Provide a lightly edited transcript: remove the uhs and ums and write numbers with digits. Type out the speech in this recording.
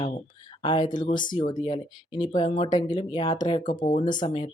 ആയത്തുൽ കുർസി ഓതിയാൽ. ഇനിയിപ്പോൾ എങ്ങോട്ടെങ്കിലും യാത്രയൊക്കെ പോകുന്ന സമയത്ത്.